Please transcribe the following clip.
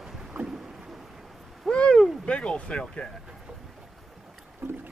Woo! Big old sail cat.